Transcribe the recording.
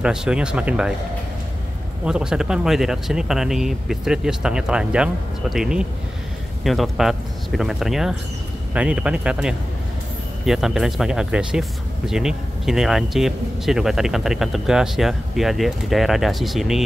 Rasionya semakin baik. Untuk masa depan mulai dari atas ini, karena ini BeStreet dia stangnya telanjang seperti ini. Ini untuk tempat speedometernya. Nah, ini depannya kelihatan ya, dia tampilannya semakin agresif di sini. Sini lancip, sini juga tarikan-tarikan tegas ya, dia di daerah dasi sini.